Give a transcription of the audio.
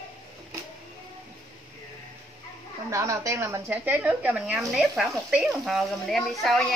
Công đoạn đầu tiên là mình sẽ chế nước cho mình ngâm nếp khoảng 1 tiếng đồng hồ rồi mình đem đi sôi nha.